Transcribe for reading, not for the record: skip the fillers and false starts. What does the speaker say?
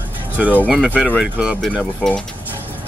To the Women Federated Club, been there before.